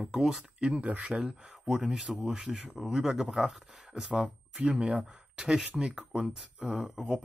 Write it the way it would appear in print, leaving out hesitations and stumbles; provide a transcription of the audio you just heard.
Ghost in the Shell wurde nicht so richtig rübergebracht. Es war viel mehr Technik und Roboter.